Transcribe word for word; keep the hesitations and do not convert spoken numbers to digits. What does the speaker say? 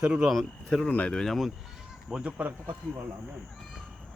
세로로 하면, 세로로 놔야 돼. 왜냐면 먼저 거랑 똑같은 거 하려면.